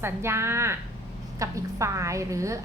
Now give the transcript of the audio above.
สัญญา กับอีกฝ่ายหรือ